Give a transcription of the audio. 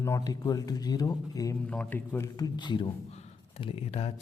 Not equal to zero, m not equal to zero। তাহলে এটা।